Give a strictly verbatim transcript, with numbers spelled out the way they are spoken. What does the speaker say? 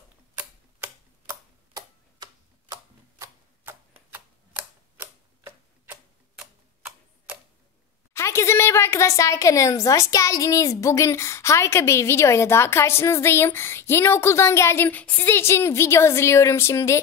Herkese merhaba arkadaşlar, kanalımıza hoş geldiniz. Bugün harika bir video ile daha karşınızdayım. Yeni okuldan geldim. Sizler için video hazırlıyorum şimdi.